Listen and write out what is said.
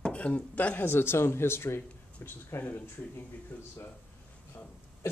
And that has its own history, which is kind of intriguing because.